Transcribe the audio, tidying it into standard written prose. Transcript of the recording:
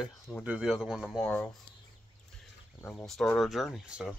We'll do the other one tomorrow, and then we'll start our journey. So.